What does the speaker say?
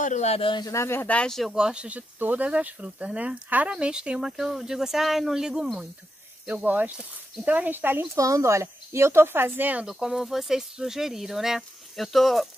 Laranja. Na verdade, eu gosto de todas as frutas, né? Raramente tem uma que eu digo assim, ai, não ligo muito. Eu gosto. Então a gente tá limpando, olha. E eu tô fazendo como vocês sugeriram, né? Eu tô